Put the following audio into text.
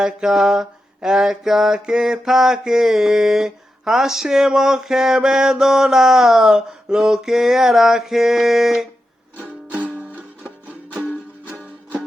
একা একাকে থাকে, হাসি মুখে বেদনা লুকিয়ে রাখে।